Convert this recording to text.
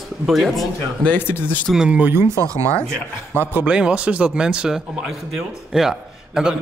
Biljet. Bond, ja. En daar heeft hij er dus toen 1 miljoen van gemaakt. Ja. Maar het probleem was dus dat mensen... Allemaal uitgedeeld. Ja. En dat...